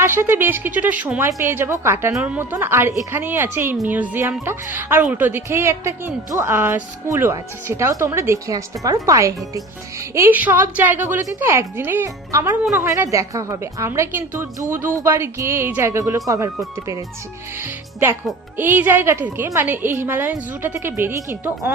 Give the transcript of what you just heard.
তার সাথে বেশ কিছুটা সময় পেয়ে যাব কাটানোর মতন। আর এখানেই আছে এই মিউজিয়ামটা, আর উল্টো দিকেই একটা কিন্তু স্কুলও আছে, সেটাও তোমরা দেখে আসতে পারো পায়ে হেঁটে। এই সব জায়গাগুলো কিন্তু একদিনে আমার মনে হয় না দেখা হবে। আমরা কিন্তু দুবার গিয়ে এই জায়গাগুলো কভার করতে পেরেছি। দেখো এই জায়গা থেকে, মানে এই হিমালয়ান জুটা থেকে বেরিয়ে কিন্তু